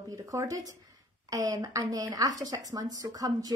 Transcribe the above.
Be recorded. And then after 6 months, so come June.